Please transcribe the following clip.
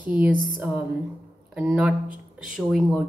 He is not showing or